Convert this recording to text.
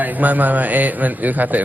ไม่ไม่ไม่เอ๊ะมันคือคาเตะ